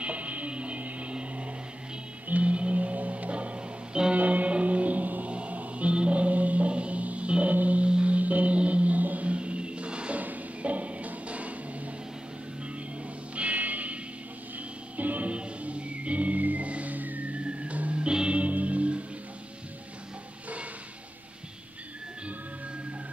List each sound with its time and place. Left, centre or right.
0.0 s music: right
4.1 s music: right
10.2 s music: right
13.3 s music: right
15.0 s music: right
15.3 s music: right